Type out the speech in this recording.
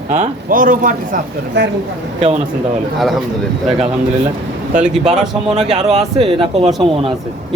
হ্যাঁ, বড় পাটি সাফ করে। কেমন আছেন তাহলে? আলহামদুলিল্লাহ। যাক, আলহামদুলিল্লাহ। তাহলে কি বাড়ার সম্ভাবনা কি আরো আছে না কমার সম্ভাবনা আছে?